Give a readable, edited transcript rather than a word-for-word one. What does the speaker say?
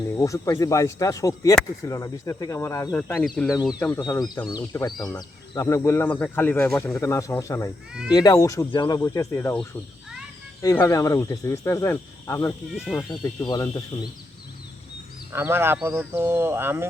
ওষুধ পাইছি 22টা, শক্তি একটু ছিল না। বিছনা থেকে আমার একজন টানি তুললে আমি উঠতাম, তাছাড়া উঠতাম না, উঠতে পারতাম না। তো আপনাকে বললাম আপনি খালি পায়ে বসেন, কিন্তু না সমস্যা নাই, এটা ওষুধ, যে আমরা বসে আছি এটা ওষুধ। এইভাবে আমরা উঠেছি, বুঝতে পারছেন? আপনার কি কি সমস্যা আছে একটু বলেন তো শুনি। আমার আপাতত আমি।